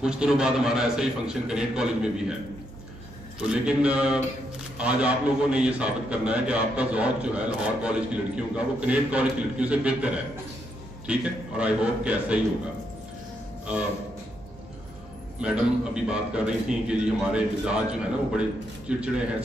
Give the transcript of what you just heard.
कुछ दिनों बाद हमारा ऐसा ही फंक्शन कनेट कॉलेज में भी है। तो लेकिन आज आप लोगों ने ये साबित करना है कि आपका ज़ौक़ जो है लाहौर कॉलेज की लड़कियों का, वो कनेट कॉलेज की लड़कियों से बेहतर है, ठीक है। और I hope कि ऐसा ही होगा। मैडम अभी बात कर रही थी कि जी हमारे मिजाज जो है ना वो बड़े चिड़चिड़े हैं।